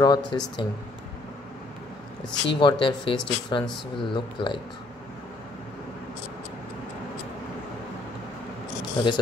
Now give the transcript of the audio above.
Draw this thing. Let's see what their phase difference will look like. Okay, so